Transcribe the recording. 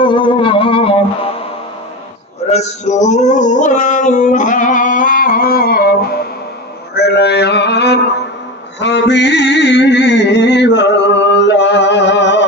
রাসূলুল্লাহ, ইয়া হাবিবাল্লাহ।